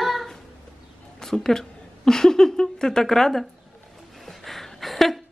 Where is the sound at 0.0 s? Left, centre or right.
Centre.